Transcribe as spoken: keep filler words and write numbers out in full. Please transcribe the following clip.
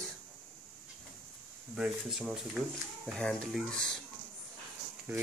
Brake system also good. The handle is